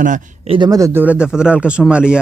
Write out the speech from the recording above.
Ciidamada dowladda federaalk Soomaaliya.